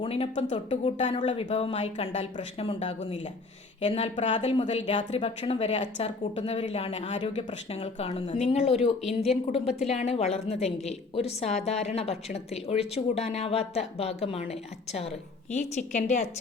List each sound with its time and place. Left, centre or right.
0.0 s a woman's voice: left
15.5 s a woman's voice: left